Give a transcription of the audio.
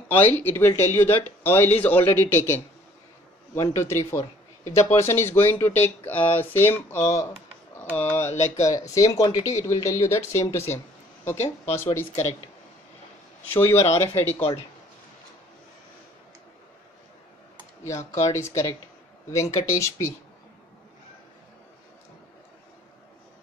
Oil, it will tell you that oil is already taken. 1 2 3 4. If the person is going to take same quantity, it will tell you that same to same. Okay, password is correct. Show your RFID card. Yeah, card is correct. Venkatesh P.